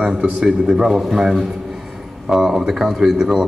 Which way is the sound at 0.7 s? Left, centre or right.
Centre.